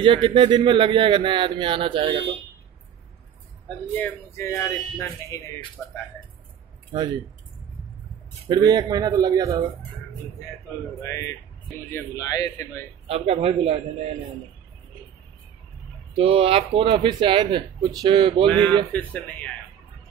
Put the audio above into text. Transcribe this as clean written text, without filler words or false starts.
ये कितने दिन में लग जाएगा, नया आदमी आना चाहेगा तो? अब ये मुझे यार इतना नहीं पता है। हाँ जी, फिर भी एक महीना तो लग जाता होगा। मुझे तो भाई मुझे बुलाए थे भाई। आपका भाई बुलाए थे नया नया में। तो आप कौन ऑफिस से आए थे, कुछ बोल दीजिए। ऑफिस से नहीं आया।